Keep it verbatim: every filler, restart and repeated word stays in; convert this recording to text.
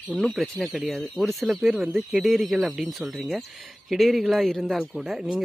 ஒன்றும் பிரச்சனை கிடையாது. ஒரு சில பேர் வந்து கெடேரிகள் அப்படின்னு சொல்கிறீங்க. கெடேரிகளாக இருந்தால் கூட நீங்கள்